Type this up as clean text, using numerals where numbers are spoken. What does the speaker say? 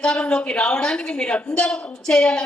అధికారంలోకి రావడానికి మీరు అందరూ కృషి చేయాలని.